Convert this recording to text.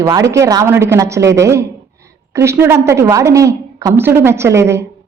వాడికే రావణుడికి నచ్చలేదే, కృష్ణుడంతటి వాడినే కంసుడు మెచ్చలేదే.